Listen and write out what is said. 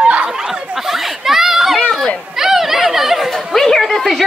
No! Madeline. No, no, no. We hear this is your